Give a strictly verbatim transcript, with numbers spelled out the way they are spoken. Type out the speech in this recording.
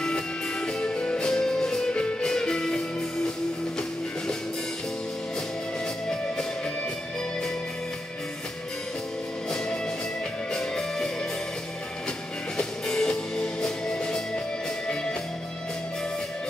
(no speech)